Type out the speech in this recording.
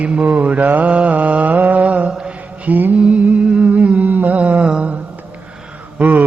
মোরা হিম্মত।